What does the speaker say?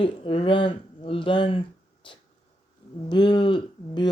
Land Builder.